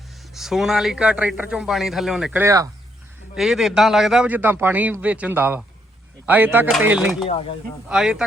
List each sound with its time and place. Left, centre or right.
0.3 s a man's voice: centre
7.3 s speech: centre
7.9 s a man's voice: centre